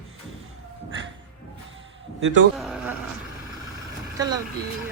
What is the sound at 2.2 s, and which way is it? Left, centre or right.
Speech, right.